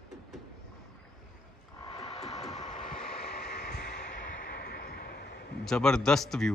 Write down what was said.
जबरदस्त व्यू।